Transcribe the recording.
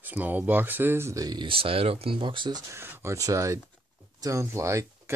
Small boxes, the side open boxes, which I don't like.